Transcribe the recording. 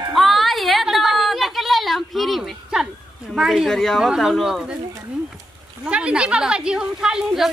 आ ये अपन बहिनिया के ले ले हम फ्री में। चल। गरियावत लोग। चल जी बाबा जी, उठा ले।